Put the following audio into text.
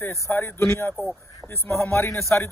सारी दुनिया को इस महामारी ने सारी।